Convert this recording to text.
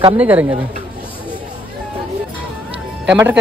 कम नहीं करेंगे अभी। टमाटर।